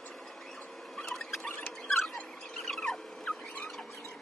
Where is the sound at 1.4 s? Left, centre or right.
Centre.